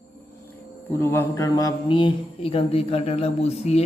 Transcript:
পুরো বাহুটার মাপ নিয়ে এখান থেকে কাঁটাটা বসিয়ে।